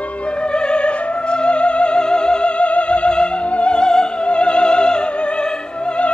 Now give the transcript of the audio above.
(no speech)